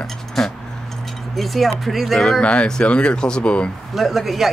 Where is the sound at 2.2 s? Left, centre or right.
Left.